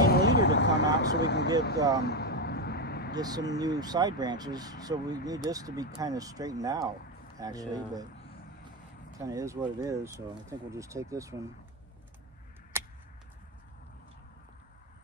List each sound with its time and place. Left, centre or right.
0.0 s vehicle: left
0.9 s speech: left
2.0 s vehicle: left
3.2 s speech: centre
9.2 s speech: centre
12.7 s a sound: centre